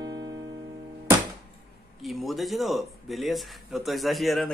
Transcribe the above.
E muda de novo, beleza? Eu tô exagerando.